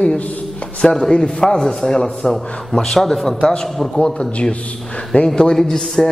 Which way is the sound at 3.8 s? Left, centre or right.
Centre.